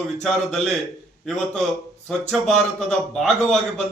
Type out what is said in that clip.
ವಿಚಾರದಲ್ಲಿ ಇವತ್ತು ಸ್ವಚ್ಛ ಭಾರತದ ಭಾಗವಾಗಿ ಬಂದ.